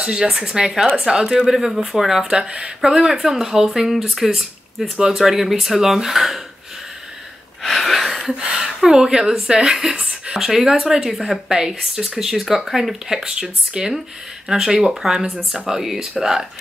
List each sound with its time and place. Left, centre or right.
0.0 s speech: right
0.5 s speech: centre
2.3 s speech: right; by 6.4 s centre
7.6 s a sound: centre
8.4 s speech: right